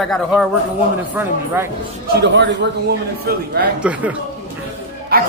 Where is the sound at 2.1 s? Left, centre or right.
Right.